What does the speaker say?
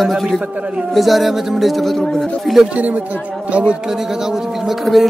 የዛሬ ዓመትም እንደዚህ ተፈጥሮብናል። ፊት ለፊቴ ነው የመጣችው ታቦት ከኔ ከታቦት ፊት መቅረብ።